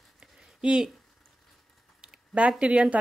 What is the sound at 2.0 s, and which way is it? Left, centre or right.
Speech, right.